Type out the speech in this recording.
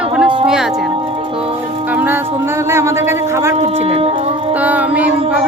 ওখানে শুয়ে আছেন। তো আমরা সন্ধ্যাবেলায় আমাদের কাছে খাবার খুঁজছিলেন, তো আমি ভাবলাম।